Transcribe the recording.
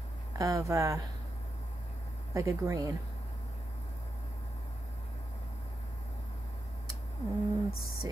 of like a green. Let's see.